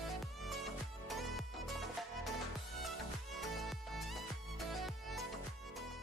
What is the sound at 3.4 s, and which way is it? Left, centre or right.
Music, centre.